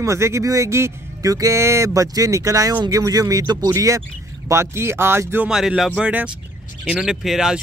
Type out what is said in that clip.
मज़े की भी होएगी क्योंकि बच्चे निकल आए होंगे, मुझे उम्मीद तो पूरी है। बाकी आज जो हमारे लव बर्ड है इन्होंने फिर आज।